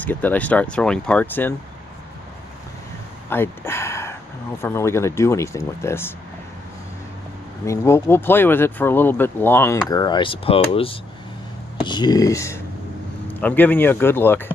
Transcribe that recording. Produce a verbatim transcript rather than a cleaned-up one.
That I start throwing parts in. I, I don't know if I'm really gonna do anything with this. I mean, we'll, we'll play with it for a little bit longer, I suppose. Jeez. I'm giving you a good look.